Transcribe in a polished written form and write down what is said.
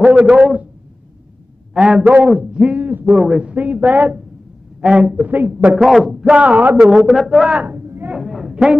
Holy Ghost, and those Jews will receive that, and see, because God will open up their eyes. Can't